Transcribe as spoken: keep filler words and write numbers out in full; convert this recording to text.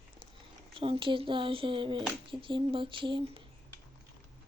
Son kez daha şöyle bir gideyim bakayım.